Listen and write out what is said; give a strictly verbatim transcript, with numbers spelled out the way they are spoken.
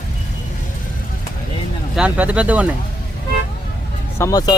చాలా పెద్ద పెద్దగా ఉన్నాయి సమోసా.